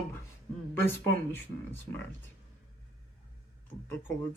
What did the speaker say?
Безпомічної смерті. Тобто, коли